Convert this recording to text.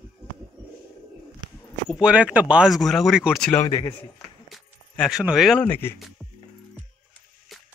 উপরে একটা বাস ঘোরাঘুরি করছিল, আমি দেখেছি। অ্যাকশন হয়ে গেল নাকি?